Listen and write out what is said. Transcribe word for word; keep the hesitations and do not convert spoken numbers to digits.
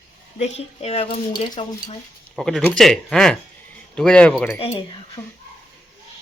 দেখি এবার একবার মুড়ে কেমন হয়। পকেটে ঢুকছে? হ্যাঁ, ঢুকে যাবে পকেটে। এই দেখো।